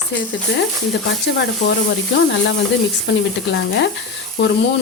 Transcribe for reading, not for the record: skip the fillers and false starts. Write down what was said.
சேர்த்துட்டு இந்த பச்சை வாடை போகிற வரைக்கும் நல்லா வந்து மிக்ஸ் பண்ணி விட்டுக்கலாங்க. ஒரு 3